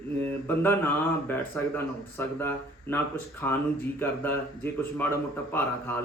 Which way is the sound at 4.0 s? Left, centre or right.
Centre.